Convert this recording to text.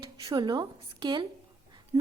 16, scale.